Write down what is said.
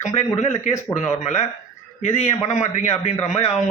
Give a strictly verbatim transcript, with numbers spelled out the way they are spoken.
Complaint கொடுங்க, இல்லை case போடுங்க அவர் மேலே. எது ஏன் பண்ண மாட்டீங்க அப்படின்ற மாதிரி அவங்க.